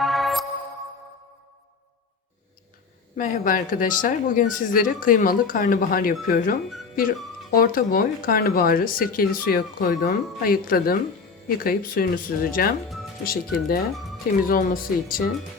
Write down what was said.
Merhaba arkadaşlar. Bugün sizlere kıymalı karnabahar yapıyorum. Bir orta boy karnabaharı sirkeli suya koydum, ayıkladım. Yıkayıp suyunu süzeceğim. Bu şekilde temiz olması için.